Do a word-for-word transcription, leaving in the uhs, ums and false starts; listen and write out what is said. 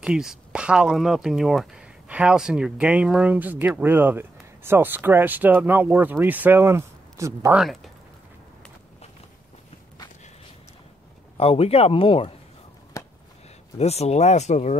Keeps piling up in your house, in your game room. Just get rid of it. It's all scratched up, not worth reselling. Just burn it. Oh, we got more. This is the last of it.